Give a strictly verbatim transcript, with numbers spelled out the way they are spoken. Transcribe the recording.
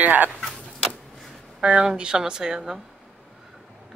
Rat. Parang hindi siya masaya, no?